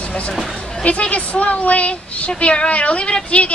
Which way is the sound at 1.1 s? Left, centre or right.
Left.